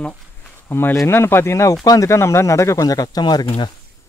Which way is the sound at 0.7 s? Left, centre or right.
Left.